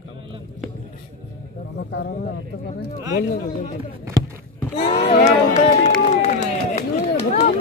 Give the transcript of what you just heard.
কোনো কারণে হতে পারে।